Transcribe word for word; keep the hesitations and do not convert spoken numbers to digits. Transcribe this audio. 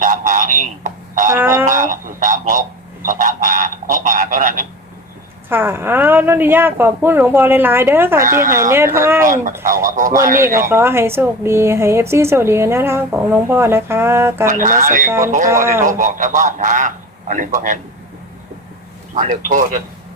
สามหางเองสามหกห้าก็คือสามหกก็สามหาหกหาเท่านั้นนะ ค่ะอ้าวนนทิยาขอบคุณหลวงพ่อหลายๆเด้อค่ะ ที่ให้แนวทาง วันนี้ก็ขอให้โชคดีให้ FC โชคดีกับแนวทางของหลวงพ่อนะคะกราบนมัสการค่ะ โทรบอกชาวบ้านหาอันนี้ก็เห็นมันเรียกโทษจะ